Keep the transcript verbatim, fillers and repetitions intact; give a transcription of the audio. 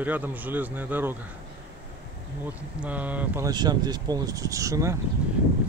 Рядом железная дорога. Вот на, по ночам здесь полностью тишина.